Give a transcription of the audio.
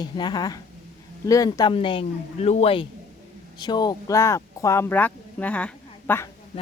นะคะ เลื่อนตำแหน่งรวย โชคลาภความรักนะคะปะ